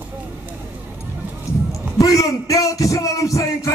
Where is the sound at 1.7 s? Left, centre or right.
Left.